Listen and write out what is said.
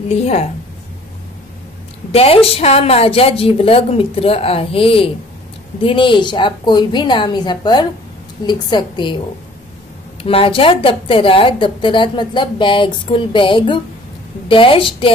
लिहा. डॅश हा माझा जिवलग मित्र आहे. दिनेश, आप कोई भी नाम यहाँ पर लिख सकते हो. माझ्या दप्तरात, दप्तरात मतलब bag, school bag, dash.